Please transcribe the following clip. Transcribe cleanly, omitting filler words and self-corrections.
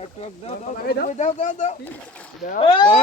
দাও দাও দাও দাও।